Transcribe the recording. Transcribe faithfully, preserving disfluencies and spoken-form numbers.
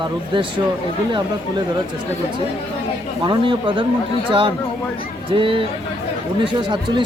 তার উদ্দেশ্য, এগুলি আমরা তুলে ধরার চেষ্টা করছি। মাননীয় প্রধানমন্ত্রী চান যে উনিশশো সাতচল্লিশ।